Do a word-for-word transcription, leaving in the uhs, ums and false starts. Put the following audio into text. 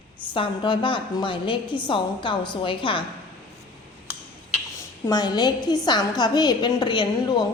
สามร้อย บาท หมายเลขที่ สอง เก่าสวยค่ะ หมายเลขที่ สาม ค่ะพี่เป็นเหรียญหลวง